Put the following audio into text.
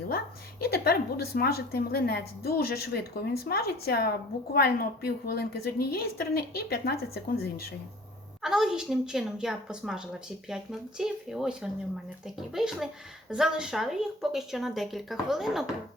І тепер буду смажити млинець. Дуже швидко він смажиться, буквально пів хвилинки з однієї сторони і 15 секунд з іншої. Аналогічним чином я посмажила всі 5 млинців, і ось вони в мене такі вийшли. Залишаю їх поки що на декілька хвилинок.